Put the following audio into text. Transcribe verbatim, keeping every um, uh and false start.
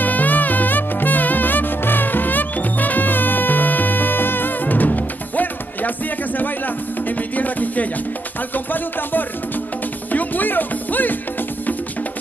Bueno, y así es que se baila en mi tierra quisqueya, al compás de un tambor y un güiro. ¡Uy!